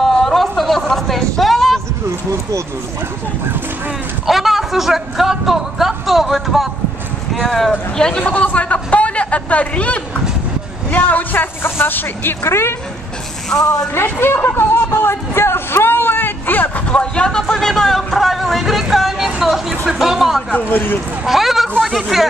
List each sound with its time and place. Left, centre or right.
0.0 s a sound: centre
4.3 s speech: centre
8.2 s a man's voice: left
12.4 s speech: left
13.5 s speech: left
14.2 s speech: left
14.5 s a sound: left
16.8 s a man's voice: left; by 20.4 s centre
20.7 s speech: left
21.3 s a man's voice: centre